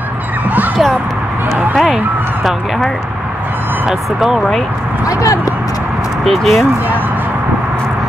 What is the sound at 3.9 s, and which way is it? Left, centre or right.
Speech, centre.